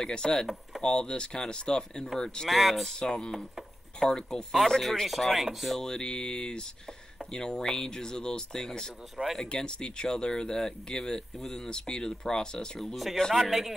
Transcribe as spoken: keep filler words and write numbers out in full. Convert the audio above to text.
Like I said, all this kind of stuff inverts to some particle physics, probabilities, you know, ranges of those things right. against each other that give it within the speed of the processor loops. So you're not here. Making